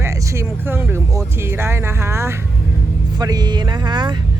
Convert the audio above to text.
วะชิมเครื่องดื่มโอทีได้นะคะ ฟรีนะคะ